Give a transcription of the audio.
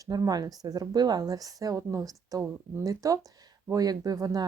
Нормально все зробила, але все одно то не то, бо якби вона.